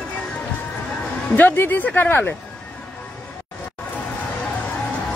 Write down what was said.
जो दीदी से करवा ले।